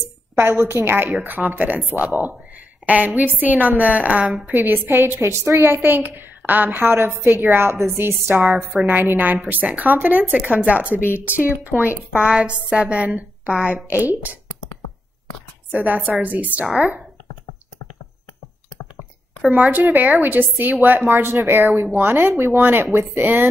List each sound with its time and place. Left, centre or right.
0.4 s a woman's voice: right
4.6 s a woman's voice: right; by 13.8 s centre
14.0 s speech: right
15.7 s speech: right
16.6 s a woman's voice: centre
19.6 s speech: right
21.1 s a woman's voice: right